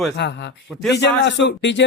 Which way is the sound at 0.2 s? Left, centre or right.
Left.